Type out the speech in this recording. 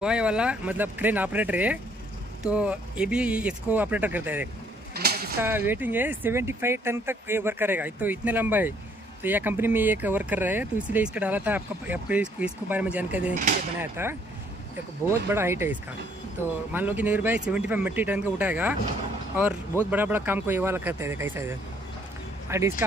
ये वाला मतलब क्रेन ऑपरेटर है, तो ये भी इसको ऑपरेटर करता है। मतलब इसका वेटिंग है 75 टन तक ये वर्क करेगा, तो इतना लंबा है। तो यह कंपनी में एक वर्क कर रहा है, तो इसलिए इसका डाला था आपको इसको बारे में जानकारी देने के लिए बनाया था। देखो बहुत बड़ा हाइट है इसका, तो मान लो कि near by 75 metric ton का उठाएगा और बहुत बड़ा बड़ा काम को ये वाला करता है। कैसा है और इसका।